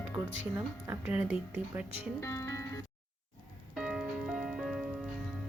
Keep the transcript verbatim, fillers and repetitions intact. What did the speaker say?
করছিলাম, আপনারা দেখতেই পাচ্ছেন।